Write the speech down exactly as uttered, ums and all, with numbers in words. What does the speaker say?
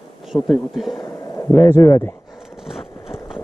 Suti huti. Le syöti.